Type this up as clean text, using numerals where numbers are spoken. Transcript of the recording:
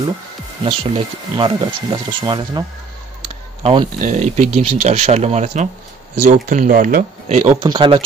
እነሱን like ማድረጋችሁ እንዳትረሱ ማለት ነው። አሁን Epic Games ን ጨርሻለሁ ማለት ነው። እዚህ open እለዋለሁ። Open ካላችሁ።